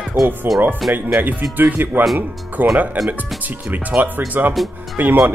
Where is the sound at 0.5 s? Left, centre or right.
Centre.